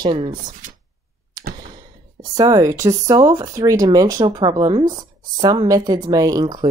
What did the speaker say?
So, to solve three-dimensional problems, some methods may include